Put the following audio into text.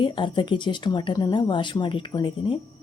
ಅರ್ಧ ಕೆಜಿಯಷ್ಟು ಮಟನನ್ನು ವಾಶ್ ಮಾಡಿ ಇಟ್ಕೊಂಡಿದ್ದೀನಿ.